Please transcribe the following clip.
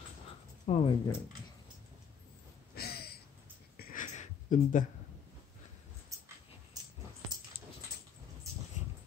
Oh my God. Ganda.